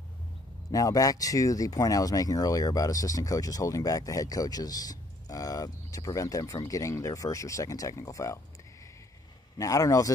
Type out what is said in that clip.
Now, back to the point I was making earlier about assistant coaches holding back the head coaches to prevent them from getting their first or second technical foul. Now, I don't know if this